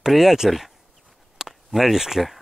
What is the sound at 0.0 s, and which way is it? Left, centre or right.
Speech, centre.